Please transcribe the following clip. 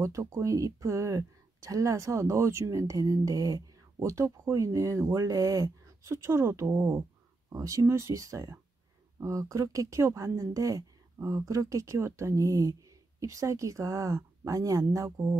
워터코인 잎을 잘라서 넣어주면 되는데, 워터코인은 원래 수초로도 심을 수 있어요. 그렇게 키워봤는데 그렇게 키웠더니 잎사귀가 많이 안 나고.